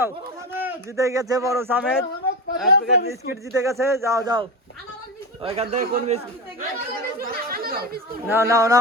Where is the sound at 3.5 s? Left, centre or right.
Centre; by 8.0 s right.